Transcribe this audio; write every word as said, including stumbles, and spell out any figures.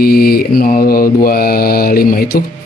nol dua lima itu.